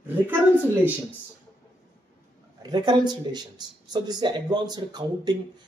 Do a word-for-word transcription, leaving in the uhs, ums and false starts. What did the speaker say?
Recurrence relations. Recurrence relations. So this is advanced counting.